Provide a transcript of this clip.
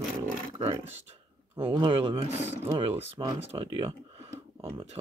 Not really the greatest. Well, not really the smartest idea on my.